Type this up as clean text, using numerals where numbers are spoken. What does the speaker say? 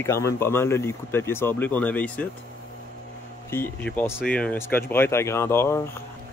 Quand même pas mal là, les coups de papier sablé qu'on avait ici. Puis j'ai passé un Scotch Brite à grandeur.